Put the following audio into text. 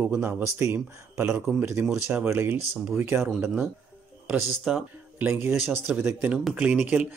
പോകുന്ന അവസ്ഥയും പലർക്കും രതിമൂർച്ഛാ വേളയിൽ സംഭവിക്കാറുണ്ടെന്ന് പ്രശസ്ത ലൈംഗികശാസ്ത്ര വിദഗ്ധനും ക്ലിനിക്കൽ